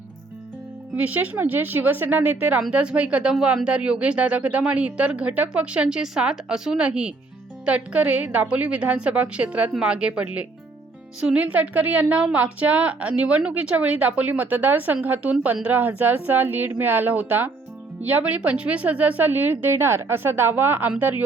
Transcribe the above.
विशेष म्हणजे शिवसेना नेते रामदासभाई कदम व आमदार योगेशदादा कदम आणि इतर घटक पक्षांची साथ असूनही तटकरे दापोली विधानसभा क्षेत्रात मागे पडले. सुनील तटकरे यांना मागच्या निवडणुकीच्या वेळी दापोली मतदारसंघातून 15,000चा लीड मिळाला होता. यावेळी 25,000चा लीड देणार असा दावा आमदार.